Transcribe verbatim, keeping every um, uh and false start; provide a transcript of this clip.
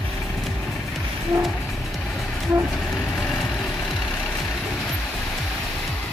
(no speech)